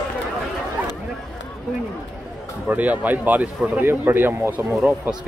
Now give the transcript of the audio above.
बढ़िया भाई, बारिश पड़ रही है, बढ़िया मौसम हो रहा है, फर्स्ट।